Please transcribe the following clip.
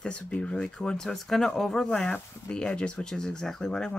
This would be really cool. And so it's going to overlap the edges, which is exactly what I want.